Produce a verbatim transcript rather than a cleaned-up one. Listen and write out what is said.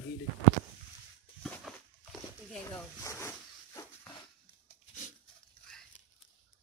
We can't go.